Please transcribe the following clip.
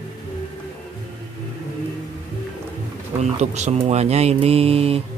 Untuk semuanya ini.